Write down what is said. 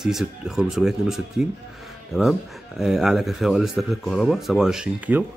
C 562، تمام. أعلى كفاءة وأقل استهلاك للكهرباء 27 كيلو.